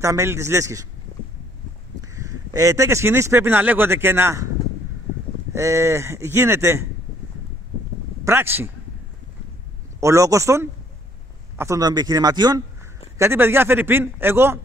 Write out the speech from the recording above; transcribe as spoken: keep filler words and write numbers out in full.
Τα μέλη της λέσχης. Ε, τέτοιες κινήσεις πρέπει να λέγονται και να ε, γίνεται πράξη ο λόγος των αυτών των επιχειρηματιών, γιατί, παιδιά, φερειπίν, εγώ.